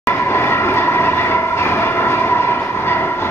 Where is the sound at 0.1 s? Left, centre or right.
Left.